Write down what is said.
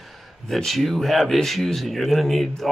that you have issues and you're going to need